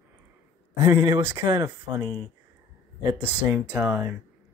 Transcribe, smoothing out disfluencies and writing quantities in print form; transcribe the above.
I mean, it was kind of funny at the same time.